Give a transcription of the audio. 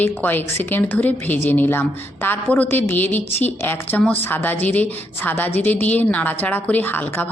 কয়েক সেকেন্ড ধরে ভেজে নিলাম। তারপর ওতে দিয়ে দিচ্ছি 1 চামচ সাদা জিরে। সাদা জিরে দিয়ে নাড়াচাড়া করে হালকা।